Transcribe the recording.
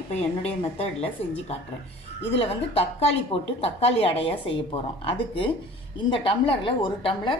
இப்போ என்னுடைய மெத்தடில் செஞ்சு காட்டுறேன். இதில் வந்து தக்காளி போட்டு தக்காளி அடையாக செய்ய போகிறோம். அதுக்கு இந்த டம்ளரில் ஒரு டம்ளர்.